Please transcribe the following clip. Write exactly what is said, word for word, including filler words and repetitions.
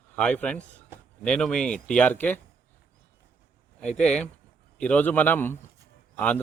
Hi friends, నేను మీ TRK. అయితే ఈరోజు మనం ఆంధ్ర.